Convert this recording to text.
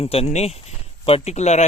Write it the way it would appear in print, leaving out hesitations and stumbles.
ಅಂತನ್ನಿ. Particular.